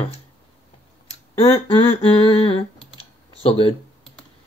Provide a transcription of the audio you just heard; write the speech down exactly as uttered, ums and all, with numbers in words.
Mm-mm-mm. So good.